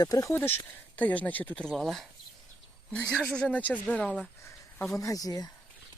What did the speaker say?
Приходиш, та я ж наче тут рвала. Ну я ж уже наче збирала, а вона є.